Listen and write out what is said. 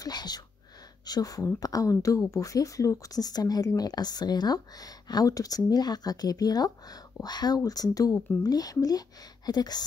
في الحشو. شوفوا نبقاو ندوبوا فيه. فلو كنت نستعمل هذه المعلقة الصغيرة، عاود جبت الملعقه كبيرة وحاولت ندوب مليح مليح هذاك.